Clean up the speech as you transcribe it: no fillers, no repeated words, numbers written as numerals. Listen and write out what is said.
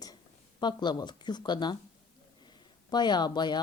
Baklavalık yufkadan baya baya.